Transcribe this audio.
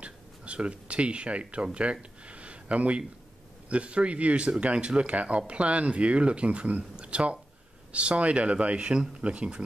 A sort of T-shaped object. And the three views that we're going to look at are plan view, looking from the top, side elevation, looking from